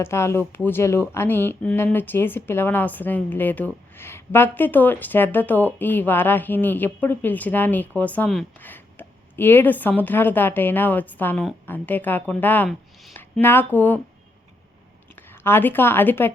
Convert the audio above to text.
వ్రతాలు, పూజలు అని నన్ను చేసి పిలవనవసరం లేదు. భక్తితో శ్రద్ధతో ఈ వారాహిని ఎప్పుడు పిలిచినా నీ కోసం 7 సముద్రాలు దాటైనా వస్తాను. అంతేకాకుండా నాకు అది.